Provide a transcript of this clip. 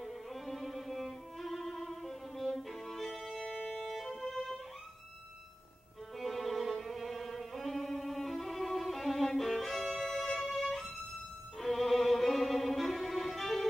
(no speech)